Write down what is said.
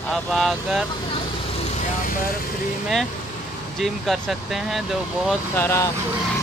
आप आकर यहाँ पर फ्री में जिम कर सकते हैं, जो बहुत सारा।